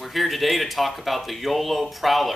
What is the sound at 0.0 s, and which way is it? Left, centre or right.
Speech, centre.